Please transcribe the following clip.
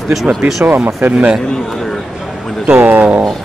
Πατήσουμε πίσω, άμα θέλουμε το.